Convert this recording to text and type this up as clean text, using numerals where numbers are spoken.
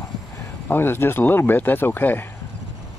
As long as it's just a little bit, that's okay.